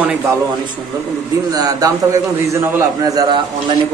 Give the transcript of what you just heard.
অনেক ভালো, অনেক সুন্দর, কিন্তু দাম থাকবে একদম রিজনেবল। আপনারা যারা অনলাইনে।